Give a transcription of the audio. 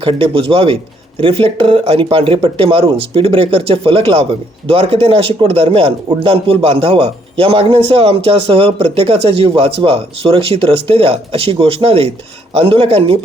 खड्डे बुजवावेत, रिफ्लेक्टर आणि पांढरे पट्टे मारून स्पीड ब्रेकरचे फलक लावावे, द्वारका ते नाशिक रोड दरम्यान उड्डाणपूल बांधावा या मागण्यांसह आमच्यासह प्रत्येकाचा जीव वाचवा, सुरक्षित रस्ते द्या अशी घोषणा देत आंदोलकांनी.